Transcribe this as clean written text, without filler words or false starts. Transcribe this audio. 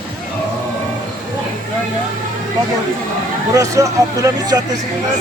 Bakın burası Abdülhamit Caddesi'nin en